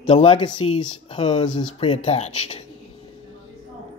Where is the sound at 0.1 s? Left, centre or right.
Left.